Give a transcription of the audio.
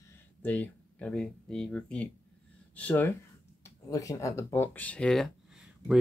The going to be the review. So, looking at the box here, we